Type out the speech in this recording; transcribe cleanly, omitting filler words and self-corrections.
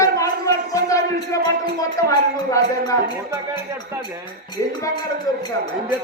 మాటలు పట్టుకొని దాన్ని ఇచ్చిన బట్టలు మొత్తం ఆయన నువ్వు రాజన్న. ఎన్ని బంగారం దొరుకుతాను?